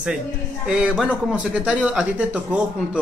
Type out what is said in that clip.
Sí. Bueno, como secretario, a ti te tocó junto